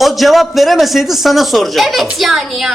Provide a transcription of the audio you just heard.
O cevap veremeseydi sana soracaktım. Evet yani ya.